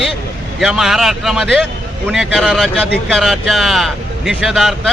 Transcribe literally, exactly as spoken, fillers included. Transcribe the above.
या महाराष्ट्रामध्ये पुणे कराराच्या धिक्काराच्या निषेधार्थ.